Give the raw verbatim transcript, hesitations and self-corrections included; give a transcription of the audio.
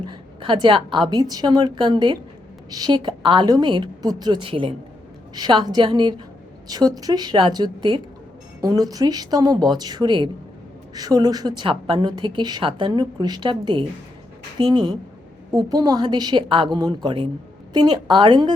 খাজা আবিদ সমরকন্দের শেখ আলমের পুত্র ছিলেন। শাহজাহানের ছত্রিশ রাজত্বের উনত্রিশতম বছরের ষোলোশো ছাপ্পান্ন থেকে সাতান্ন খ্রিস্টাব্দে তিনি উপমহাদেশে আগমন করেন। তিনি আওরঙ্গজেব।